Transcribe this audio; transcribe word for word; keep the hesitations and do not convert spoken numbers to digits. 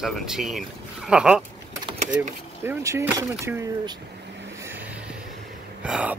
seventeen. They haven't, they haven't changed them in two years. Oh,